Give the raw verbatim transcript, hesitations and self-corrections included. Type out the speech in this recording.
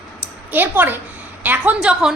এরপরে এখন যখন।